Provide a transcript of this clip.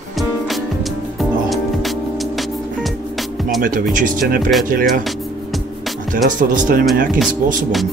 No, máme to vyčistené, priatelia. A teraz to dostaneme nejakým spôsobom.